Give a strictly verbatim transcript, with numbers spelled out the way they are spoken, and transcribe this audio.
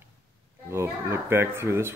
Little look back through this.